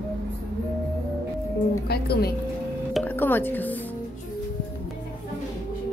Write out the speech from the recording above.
오, 깔끔해. 깔끔하게 찍혔어.